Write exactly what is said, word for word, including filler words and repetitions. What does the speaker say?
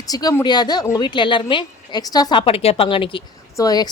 வச்சுக்க முடியாது. உங்கள் வீட்டில் எல்லாருமே எக்ஸ்ட்ரா சாப்பாடு கேட்பாங்க அன்றைக்கி. ஸோ.